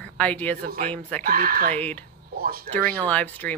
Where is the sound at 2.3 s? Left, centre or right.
Right.